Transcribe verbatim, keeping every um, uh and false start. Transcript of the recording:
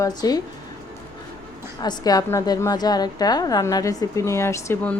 আছি। আজকে আপনাদের মাঝে আরেকটা রান্নার রেসিপি নিয়ে আসছি বন্ধু।